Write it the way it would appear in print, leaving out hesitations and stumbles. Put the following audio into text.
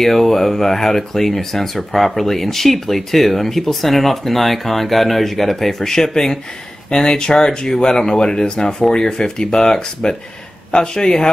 Of how to clean your sensor properly and cheaply too. I mean, people send it off to Nikon, God knows you got to pay for shipping, and they charge you, I don't know what it is now, 40 or 50 bucks, but I'll show you how.